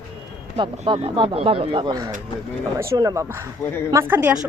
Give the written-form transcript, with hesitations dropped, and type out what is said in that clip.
বাবা বাবা বাবা বাবা বাবা বাবা শোনা বাবা, মাঝখান দিয়ে আসো।